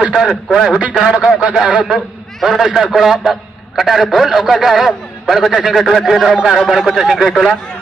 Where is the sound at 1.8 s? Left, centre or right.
Centre.